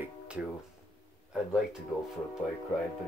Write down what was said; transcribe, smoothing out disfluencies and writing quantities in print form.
Too. I'd like to go for a bike ride, but